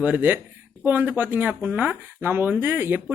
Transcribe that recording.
வருது. இப்போ வந்து பார்த்தீங்க அப்படின்னா நம்ம வந்து எப்படி